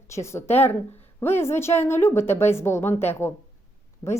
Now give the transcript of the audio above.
чи Сутерн. Ви, звичайно, любите бейсбол, Монтегу.